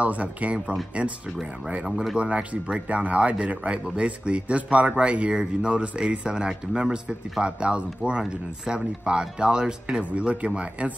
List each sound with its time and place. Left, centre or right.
0.0 s speech: right
5.3 s a man's voice: right
10.0 s speech: right